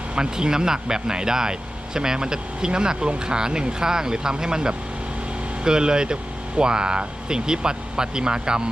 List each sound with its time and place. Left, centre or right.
0.2 s speech: centre